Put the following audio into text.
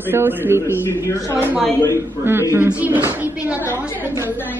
So sleepy. So am I. You can see me sleeping at the hospital.